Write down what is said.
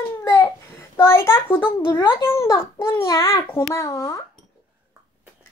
너희가 구독 눌러준 덕분이야. 고마워.